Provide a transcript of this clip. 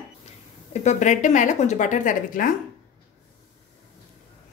இப்போ ப்ரெட்டு மேலே கொஞ்சம் பட்டர் தடவிக்கலாம்.